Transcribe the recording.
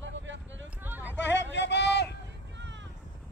Jobba hem grabbar!